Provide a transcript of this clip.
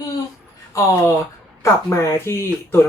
กลับมาที่ตัว